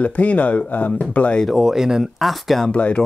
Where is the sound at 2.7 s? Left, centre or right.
Left.